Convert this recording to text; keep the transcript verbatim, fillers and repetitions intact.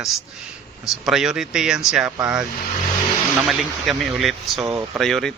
So priority yan siya pag namalingki kami ulit. So priority.